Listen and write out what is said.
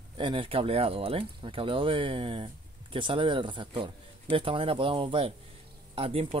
En el cableado, ¿vale? El cableado que sale del receptor. De esta manera podemos ver a tiempo.